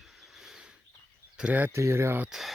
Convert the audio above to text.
Третій ряд.